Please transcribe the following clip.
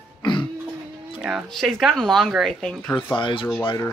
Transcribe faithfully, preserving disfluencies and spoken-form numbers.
Yeah, she's gotten longer, I think. Her thighs are wider.